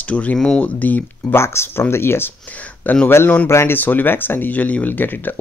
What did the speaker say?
To remove the wax from the ears. The well-known brand is Soliwax, and usually you will get it